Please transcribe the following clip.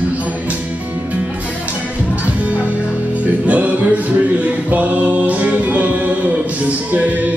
Can lovers really fall in love to stay?